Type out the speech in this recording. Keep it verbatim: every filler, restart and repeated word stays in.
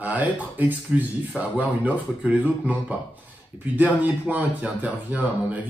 À être exclusif, à avoir une offre que les autres n'ont pas. Et puis dernier point qui intervient à mon avis